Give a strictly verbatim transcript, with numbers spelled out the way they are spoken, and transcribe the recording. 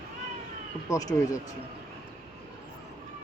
খুব কষ্ট হয়ে যাচ্ছে।